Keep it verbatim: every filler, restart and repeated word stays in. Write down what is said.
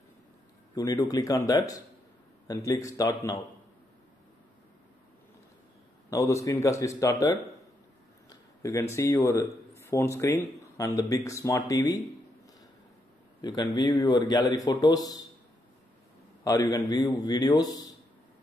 You need to click on that and click start now. Now the screencast is started. You can see your phone screen and the big smart T V. You can view your gallery photos or you can view videos.